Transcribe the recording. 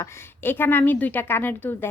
এখানে আমি দুইটা কানের দুল।